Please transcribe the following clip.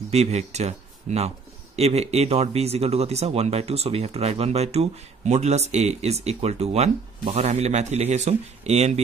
B vector. Now A dot B is equal to कति छ? 1 by 2. So we have to write 1 by 2. Modulus A is equal to 1. भर्खर हामीले माथि लेखेको छौँ, A and B.